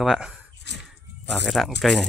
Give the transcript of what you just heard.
Các bạn. Và cái rặng cây này.